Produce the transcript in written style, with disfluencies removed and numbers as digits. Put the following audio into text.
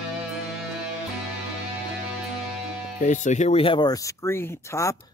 Okay, so here we have our scree top.